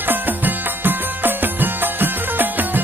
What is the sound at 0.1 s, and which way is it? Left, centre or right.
Music, right.